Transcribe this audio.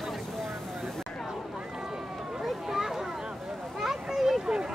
Like that one. That's where you can.